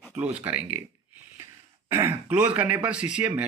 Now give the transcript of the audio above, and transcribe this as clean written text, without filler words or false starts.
Close करेंगे। Close करने पर CCM।